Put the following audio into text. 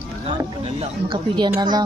Makapidia na lang.